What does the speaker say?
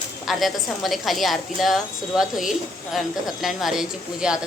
अर्ध्या तासामध्ये खाली आरतीला सुरुवात होईल, कारण का सत्यनारायण महाराजांची पूजा आता.